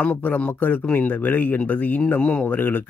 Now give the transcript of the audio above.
கிராமப்புற மக்களுக்கும் இந்த விலை என்பது இன்னமும் அவர்களுக்கு.